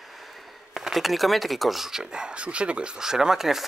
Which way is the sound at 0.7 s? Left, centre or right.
Centre.